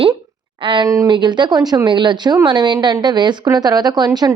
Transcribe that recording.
And మిగిలితే కొంచెం మిగలొచ్చు. మనం ఏంటంటే వేసుకున్న తర్వాత కొంచెం.